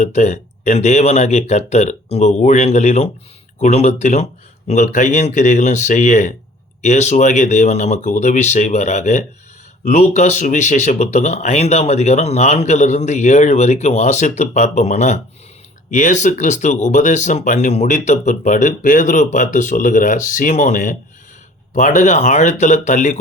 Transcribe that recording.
என் தேவனாகிய கர்த்தர் உங்கள் ஊழியங்களிலும் குடும்பத்திலும் உங்கள் கையின் கிரியைகளும் செய்ய இயேசுவாகிய தேவன் நமக்கு உதவி செய்வாராக. லூக்கா சுவிசேஷ புத்தகம் 5ஆம் அதிகாரம் 4-7 வரைக்கும் வாசித்து பார்ப்போம்னா, இயேசு கிறிஸ்து உபதேசம் பண்ணி முடித்த பிற்பாடு பேதுருவை பார்த்து சொல்லுகிறார், சீமோனே, படகு ஆழத்தில் தள்ளி.